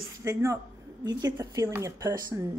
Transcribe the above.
They're not, you get the feeling a person